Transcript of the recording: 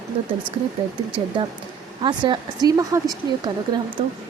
తెలుసుకునే ప్రయత్నం చేద్దాం. ఆ శ్రీ మహావిష్ణువు యొక్క అనుగ్రహంతో.